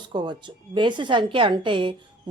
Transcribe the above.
చేసుకోవచ్చు. బేసి సంఖ్య అంటే.